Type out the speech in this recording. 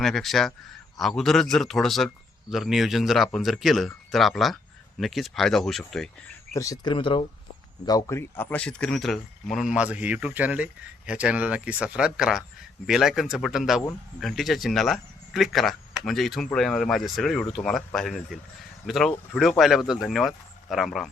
करण्यापेक्षा अगोदरच जर थोडंसं जर नियोजन जर आपण जर केलं तर आपला नक्कीच फायदा होऊ शकतो आहे. तर शेतकरी मित्रांनो, गावकरी आपला शेतकरी मित्र म्हणून माझं हे यूट्यूब चॅनल आहे. ह्या चॅनलला नक्की सबस्क्राईब करा, बेलायकनचं बटन दाबून घंटीच्या चिन्हाला क्लिक करा, म्हणजे इथून पुढे येणारे माझे सगळे व्हिडिओ तुम्हाला पाहायला मिळतील. मित्रांनो, व्हिडिओ पाहिल्याबद्दल धन्यवाद. राम राम.